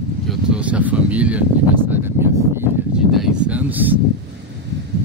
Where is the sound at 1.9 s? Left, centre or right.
Centre.